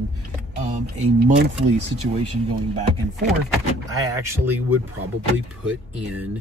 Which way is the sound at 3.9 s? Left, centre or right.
Centre.